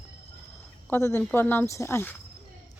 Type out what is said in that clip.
কতদিন পর নামছে, আয়।